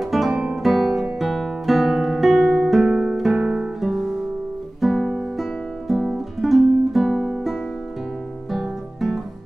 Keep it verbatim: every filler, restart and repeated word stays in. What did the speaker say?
(no speech)